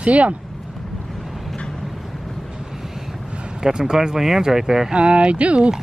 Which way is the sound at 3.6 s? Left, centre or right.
Right.